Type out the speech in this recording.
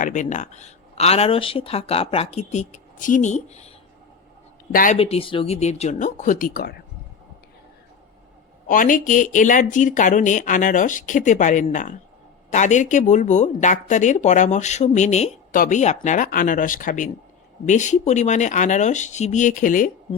পারবেন না। আনারসে থাকা প্রাকৃতিক চিনি ডায়াবেটিস রোগীদের জন্য ক্ষতিকর। অনেকে অ্যালার্জির কারণে আনারস খেতে পারেন না। তাদেরকে বলবো ডাক্তারের পরামর্শ মেনে তবেই আপনারা আনারস খাবেন। বেশি পরিমাণে আনারস চিবিয়ে খেলে।